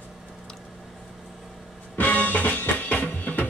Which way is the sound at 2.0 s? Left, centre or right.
Left.